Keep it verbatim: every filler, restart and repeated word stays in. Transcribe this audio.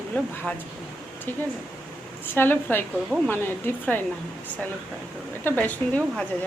এগুলো ভাজবো, ঠিক আছে? শ্যালো ফ্রাই করব, মানে ডিপ ফ্রাই না, শ্যালো ফ্রাই করবো। এটা বেসন দিয়েও ভাজা যায়।